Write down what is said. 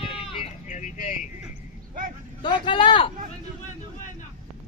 ¡Tócala!